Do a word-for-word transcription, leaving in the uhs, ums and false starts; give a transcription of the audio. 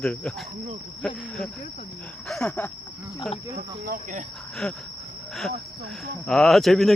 야, 니 여기 때렸다, 니. 여기 때렸다. 아, 진짜 엄청. 아, 재밌는.